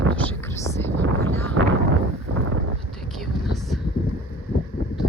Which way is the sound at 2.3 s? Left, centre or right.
Right.